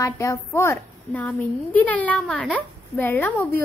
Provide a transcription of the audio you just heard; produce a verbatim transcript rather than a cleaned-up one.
Water for? നാം എന്തിനെല്ലാമാണ് വെള്ളം ഉപയോഗിക്കുന്നത്?